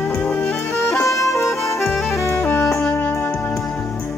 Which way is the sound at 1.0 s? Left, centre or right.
Left.